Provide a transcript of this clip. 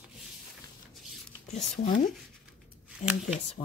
This one and this one.